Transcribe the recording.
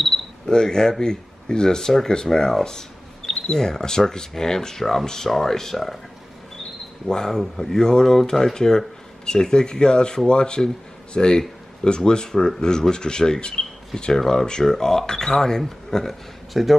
Look, Happy, he's a circus mouse. Yeah, a circus hamster. I'm sorry, sir. Wow, you hold on tight there. Say thank you guys for watching. Say those whisker shakes. He's terrified, I'm sure. Oh, I caught him. Say don't.